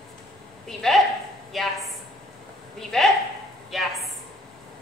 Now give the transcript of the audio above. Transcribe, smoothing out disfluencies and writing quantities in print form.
Leave it. Yes. Leave it. Yes.